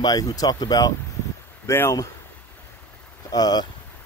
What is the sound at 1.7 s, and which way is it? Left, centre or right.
Speech, left.